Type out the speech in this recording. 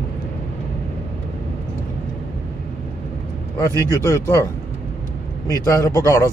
Det er fin gutta ute. Mita her på Garda.